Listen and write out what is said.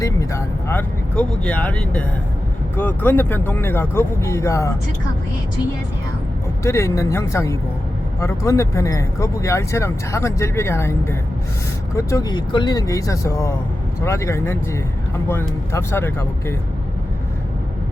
알입니다. 알, 거북이 알인데 그 건너편 동네가 거북이가 우측 커브에 주의하세요. 엎드려 있는 형상이고 바로 건너편에 거북이 알처럼 작은 절벽이 하나 있는데 그쪽이 끌리는 게 있어서 도라지가 있는지 한번 답사를 가볼게요.